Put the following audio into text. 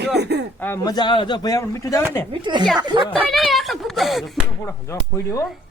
આ મજા આવે જો ભાઈ, આપણે મીઠું જ આવે ને. મીઠું. ફૂટતો નહીં, આ તો ફૂટતો. જો, ફોડો, જો ફોડ્યો હો.